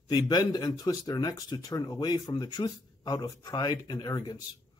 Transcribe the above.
They bend and twist their necks to turn away from the truth out of pride and arrogance.